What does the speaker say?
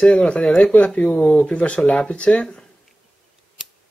Allora taglierei quella più verso l'apice.